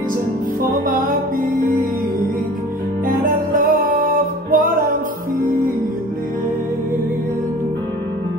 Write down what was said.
Reason for my being, and I love what I'm feeling.